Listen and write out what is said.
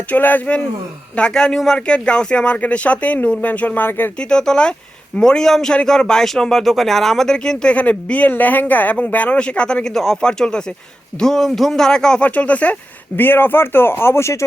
চলে আসবেন Dhaka new market, Gausia মার্কেটের সাথে নূর ম্যানশন মার্কেট তৃতীয় তলায় মরিয়ম শাড়িঘর 22 নম্বর দোকানে। আর আমাদের কিন্তু এখানে বিয়ের লেহেঙ্গা এবং বেনারসি কাতানে কিন্তু অফার চলতেছে, ধুম ধারাকা অফার চলতেছে, বিয়ের অফার। তো অবশ্যই।